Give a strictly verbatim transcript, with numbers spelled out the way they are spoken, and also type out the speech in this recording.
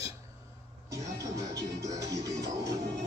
You have to imagine that you're being followed.